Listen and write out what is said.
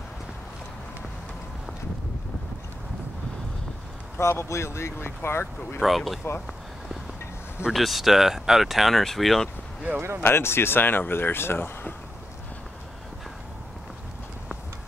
Probably illegally parked, but we don't give a fuck. We're just out of towners. We don't. Yeah, we don't know. I didn't see a sign over there, so.